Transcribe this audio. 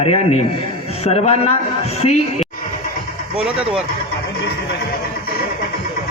कार्याने सर्वांना सी बोलवतात वर.